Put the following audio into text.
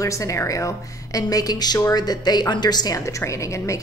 scenario and making sure that they understand the training and making